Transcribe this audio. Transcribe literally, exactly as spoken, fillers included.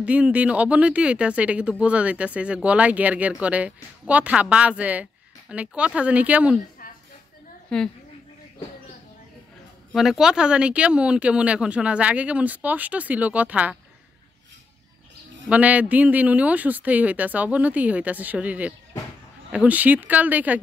দিন দিন অবনতি হইতাছে, এটা কিন্তু বোঝা যাইতাছে যে গলায় ঘের ঘের করে, কথা বাজে, মানে কথা জানি কেমন, হুম মানে কথা জানি কেমন কেমন এখন শোনা যায়, আগে কেমন স্পষ্ট ছিল কথা, মানে দিন দিন উনি অসুস্থই হইতাছে, অবনতি হইতাছে শরীরের। এখন শীতকাল দেখা।